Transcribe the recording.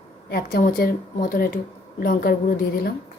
1 চামচের মতন একটু লঙ্কার গুঁড়ো দিয়ে দিলাম।